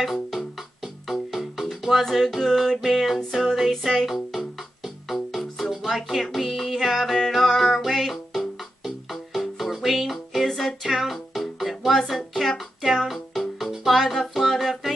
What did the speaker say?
He was a good man, so they say. So why can't we have it our way? Fort Wayne is a town that wasn't kept down by the flood of